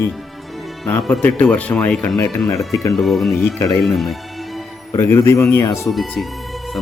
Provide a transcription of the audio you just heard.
48 വർഷമായി കണ്ണേട്ടൻ നടത്തിക്കൊണ്ടുപോകുന്ന ഈ കടയിൽ നിന്ന് പ്രകൃതി ഭംഗി ആസ്വദിച്ച്.